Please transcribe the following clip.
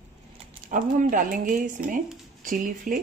अब हम डालेंगे इसमें चिली फ्लेक्स।